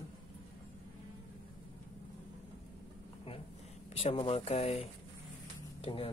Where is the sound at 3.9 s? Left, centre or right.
Left.